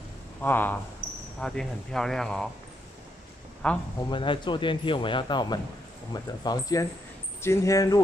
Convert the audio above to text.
哇，大厅很漂亮哦。好，我们来坐电梯，我们要到我们的房间。今天入。